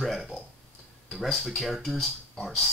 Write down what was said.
Incredible. The rest of the characters are